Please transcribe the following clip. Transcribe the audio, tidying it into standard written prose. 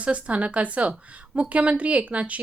बसस्थानकाचं मुख्यमंत्री एकनाथ.